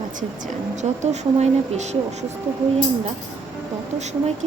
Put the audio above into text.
গাছের জান। যত সময় না বেশি অসুস্থ হই আমরা, তত সময়।